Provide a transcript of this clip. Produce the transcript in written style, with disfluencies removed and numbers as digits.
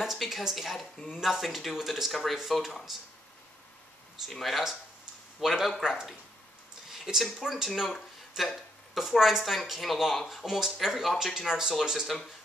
That's because it had nothing to do with the discovery of photons. So you might ask, what about gravity? It's important to note that before Einstein came along, almost every object in our solar system